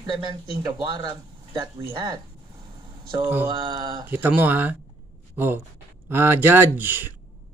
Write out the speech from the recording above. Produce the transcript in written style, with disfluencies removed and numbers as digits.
Implementing the warrant that we had. So, Oh, kita mo ha. Oh. Judge.